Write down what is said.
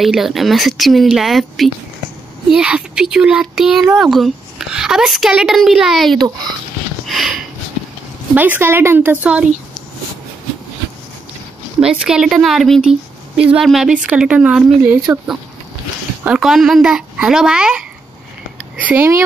सही लग रहा है, मैं सच्ची में नहीं लाया एफपी। ये एफपी क्यों लाते हैं लोग? अबे स्केलेटन भी लाया ये तो भाई, स्केलेटन था, सॉरी भाई, स्केलेटन आर्मी थी। इस बार मैं भी स्केलेटन आर्मी ले सकता हूँ। और कौन बंदा है? हेलो भाई, सेम ही।